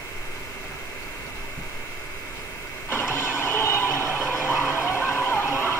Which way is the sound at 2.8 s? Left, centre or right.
Left.